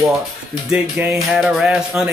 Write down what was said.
Walk. The dick game had her ass unable.